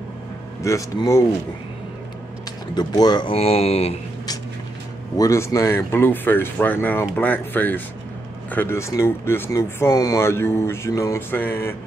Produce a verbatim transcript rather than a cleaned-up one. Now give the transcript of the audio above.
This the move. The boy, um, what his name? Blueface. Right now I'm Blackface. Cause this new, this new foam I use, you know what I'm saying?